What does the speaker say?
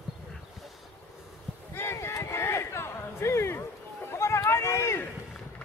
Guck mal da rein!